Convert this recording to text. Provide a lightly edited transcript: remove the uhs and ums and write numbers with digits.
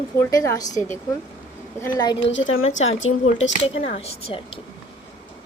Voltage আসছে, দেখুন এখানে লাইট জ্বলছে, তার মানে চার্জিং ভোল্টেজটা এখানে আসছে আর কি।